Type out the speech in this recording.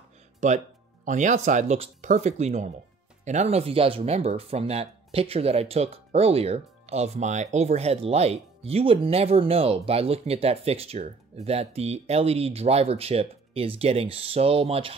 But on the outside looks perfectly normal. And I don't know if you guys remember from that picture that I took earlier of my overhead light, you would never know by looking at that fixture that the LED driver chip is getting so much